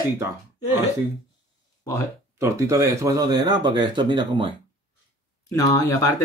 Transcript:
Tortita. Así. Tortita de esto no tiene nada, porque esto mira cómo es. No, y aparte.